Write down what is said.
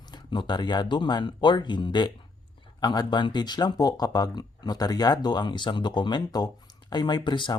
Notaryado man or hindi. Ang advantage lang po kapag notaryado ang isang dokumento ay may presumption.